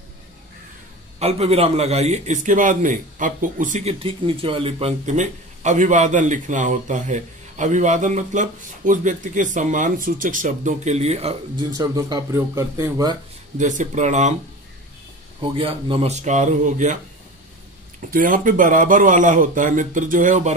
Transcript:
अल्प विराम लगाइए। इसके बाद में आपको उसी के ठीक नीचे वाली पंक्ति में अभिवादन लिखना होता है। अभिवादन मतलब उस व्यक्ति के सम्मान सूचक शब्दों के लिए जिन शब्दों का प्रयोग करते हैं वह, जैसे प्रणाम हो गया, नमस्कार हो गया। तो यहाँ पे बराबर वाला होता है मित्र जो है वो।